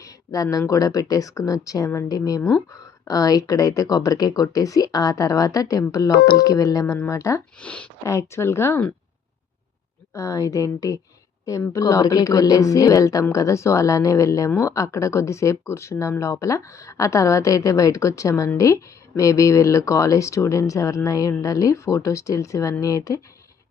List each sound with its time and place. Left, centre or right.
0.0 s a sound: left
0.7 s speech: left
7.6 s speech: centre
8.0 s speech: left
10.2 s speech: left